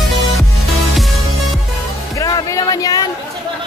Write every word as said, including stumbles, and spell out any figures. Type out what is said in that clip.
Grabe naman yan.